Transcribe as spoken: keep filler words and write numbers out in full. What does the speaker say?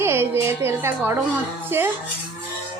এই যে তেলটা গরম হচ্ছে।